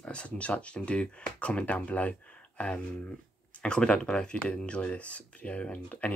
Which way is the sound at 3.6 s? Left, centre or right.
Centre.